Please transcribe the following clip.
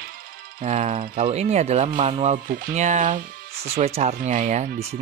Nah, kalau ini adalah manual booknya sesuai charnya ya. Di sini.